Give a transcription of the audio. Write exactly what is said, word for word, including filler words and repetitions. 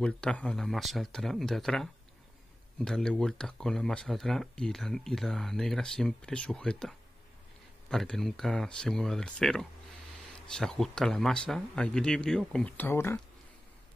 Vueltas a la masa de atrás, darle vueltas con la masa atrás y la, y la negra siempre sujeta para que nunca se mueva del cero. Se ajusta la masa a equilibrio como está ahora.